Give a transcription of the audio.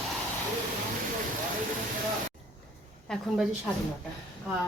এখন বাজে 9:30। আর